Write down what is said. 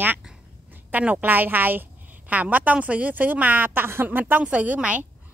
กนกลายไทย ถามว่าต้องซื้อมา มันต้องซื้อไหม